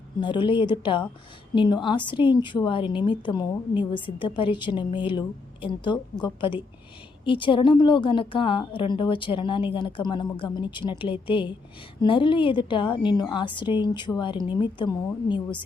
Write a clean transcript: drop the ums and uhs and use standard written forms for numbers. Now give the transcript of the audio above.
నరుల ఎదుట నిన్ను ఆశ్రయించు వారి నిమిత్తము నీవు సిద్ధపరిచిన మేలు ఎంతో గొప్పది. ఈ చరణంలో గనక రెండవ చరణాన్ని గనక మనము గమనించినట్లయితే, నరుల ఎదుట నిన్ను ఆశ్రయించు వారి నిమిత్తము నీవు.